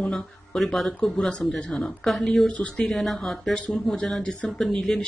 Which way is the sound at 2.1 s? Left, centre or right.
Centre.